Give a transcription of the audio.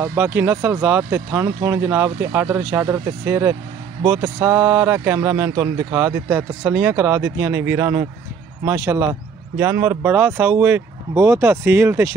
باقی نسل ذات تے تھن تھن جناب تے آرڈر شارڈر تے سر بت سارا کیمرہ مین تہانوں دکھا دتا ہے، تسلیاں کرا دتیاں نیں ویراں نوں۔ ماشاءاللہ جانور بڑا ساؤ ہے، بہت اصیل تے۔